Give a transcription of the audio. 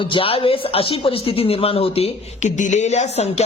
ज्यावेळेस अशी परिस्थिती निर्माण होते की दिलेल्या संख्या.